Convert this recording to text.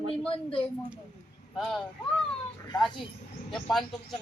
मी मंद आहे म्हणून. हा. दाजी, हे पान तुमचं.